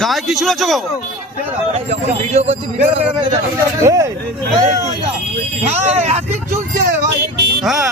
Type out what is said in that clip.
গায়ে কি ছুঁড়েছো গো? ভিডিও করছি। হ্যাঁ।